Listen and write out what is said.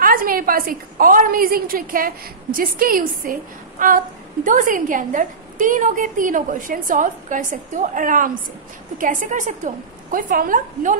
आज मेरे पास एक और अमेजिंग ट्रिक है जिसके यूज से आप 2 सेकंड के अंदर तीनों के तीनों क्वेश्चन सॉल्व कर सकते हो आराम से। तो कैसे कर सकते हो? कोई फॉर्मूला? नो।